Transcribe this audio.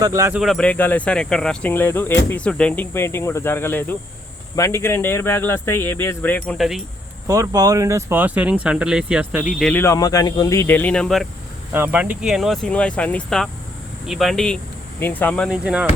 Glass కూడా break కాలేదు sir, ఎక్కడ రస్టింగ్ లేదు, ఏ పీసు డెంటింగ్ పెయింటింగ్ కూడా జరగలేదు. బండికి రెండు ఎయిర్ బ్యాగులు వస్తాయి, ఏబిఎస్ బ్రేక్ ఉంటుంది, 4 power windows, power steering, central AC వస్తుంది. ఢిల్లీలో అమ్మకానికి ఉంది, ఢిల్లీ నెంబర్. బండికి ఎన్ఓసి ఇన్వాయిస్ అన్నిస్తా. ఈ బండి దీనికి సంబంధించిన.